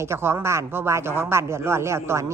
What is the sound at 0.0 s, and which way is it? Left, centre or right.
Speech, centre.